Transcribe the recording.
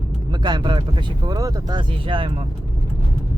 Вмикаємо правий показчик повороту та з'їжджаємо.